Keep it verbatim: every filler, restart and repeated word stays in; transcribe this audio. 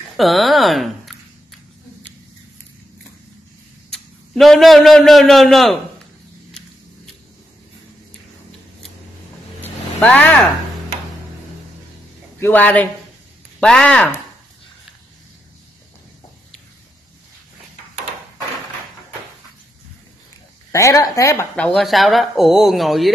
Ờ. No no no no no no. Ba. Kêu ba đi. Ba. Té đó, té bật đầu ra sau đó. Ồ, ngồi dưới.